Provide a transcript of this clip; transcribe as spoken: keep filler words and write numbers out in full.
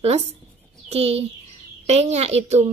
plus Q. P-nya itu.